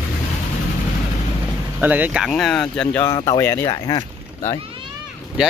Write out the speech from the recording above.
Đây là cái cảng dành cho tàu bè đi lại ha. Đấy.